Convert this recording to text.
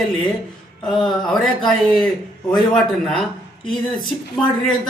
ಅಲ್ಲಿ ಅವರೆಕಾಯಿ ವಹಿವಾಟನ್ನು ಇದನ್ನು ಶಿಫ್ಟ್ ಮಾಡಿರಿ ಅಂತ.